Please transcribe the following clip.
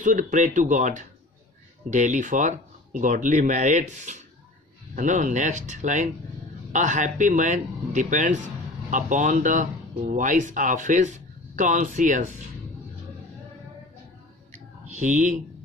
Should pray to God daily for godly merits. Next line, a happy man depends upon the voice of his conscience. He